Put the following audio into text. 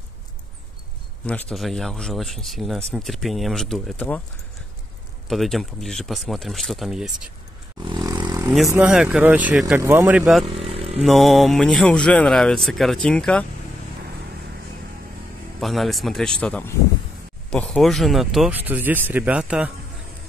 Ну что же, я уже очень сильно с нетерпением жду этого. Подойдем поближе, посмотрим, что там есть. Не знаю, короче, как вам, ребят, но мне уже нравится картинка. Погнали смотреть, что там. Похоже на то, что здесь ребята.